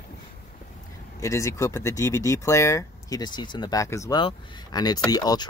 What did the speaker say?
It is equipped with the DVD player, heated seats in the back as well, and it's the ultra